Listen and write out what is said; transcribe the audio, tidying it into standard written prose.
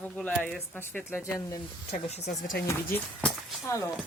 W ogóle jest na świetle dziennym, czego się zazwyczaj nie widzi. Halo.